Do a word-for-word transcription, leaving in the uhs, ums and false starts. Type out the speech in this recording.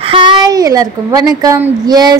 Hi எல்லாருக்கும் வணக்கம். S.